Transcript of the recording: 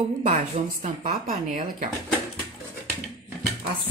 Fogo baixo, vamos tampar a panela aqui, ó.